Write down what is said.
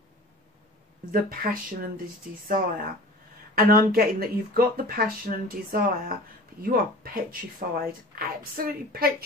the passion and the desire. And I'm getting that you've got the passion and desire, but you are petrified, absolutely petrified.